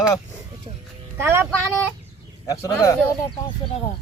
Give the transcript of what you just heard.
কালা পানে। 100 টাকা। 500 টাকা।